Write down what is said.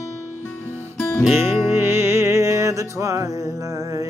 In the twilight.